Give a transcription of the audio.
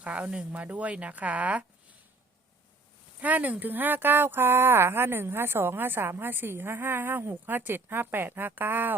ค่ะเอา1มาด้วยนะคะ51ถึง59ค่ะ51 52 53 54 55 56 57 58 59